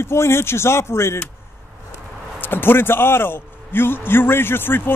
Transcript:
Three-point hitch is operated and put into auto, you raise your three-point.